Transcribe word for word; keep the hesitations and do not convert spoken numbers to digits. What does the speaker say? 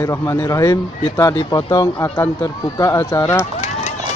Bismillahirrahmanirrahim. Kita dipotong akan terbuka acara.